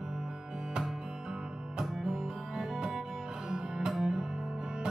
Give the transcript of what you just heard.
(no speech)